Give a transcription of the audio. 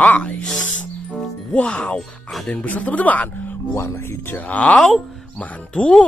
Nice. Wow, ada yang besar teman-teman. Warna hijau, mantul.